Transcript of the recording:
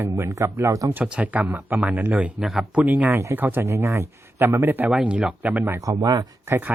เหมือนกับเราต้องชดใช้กรรมอะประมาณนั้นเลยนะครับพูดง่ายๆให้เข้าใจง่ายๆ แต่มันไม่ได้แปลว่าอย่างนี้หรอกแต่มันหมายความว่าคล้าย